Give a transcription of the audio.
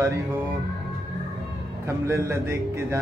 संगवारी हो, थंबनेल ला देख के जान।